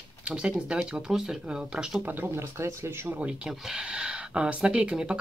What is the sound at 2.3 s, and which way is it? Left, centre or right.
Speech, right.